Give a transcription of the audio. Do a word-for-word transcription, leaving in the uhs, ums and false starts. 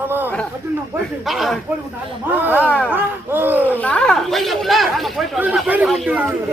பட்டினம் போயிட்டு கோழி குண்டு ஆடலாமா? அண்ணா, போயிட்டு. போயிட்டு.